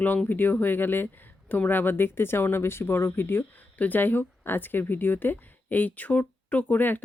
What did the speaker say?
Long video হয়ে গেলে তোমরা আবার দেখতে চাও না বেশি বড় ভিডিও। তো যাই হোক, আজকের ভিডিওতে এই ছোট্ট করে একটা।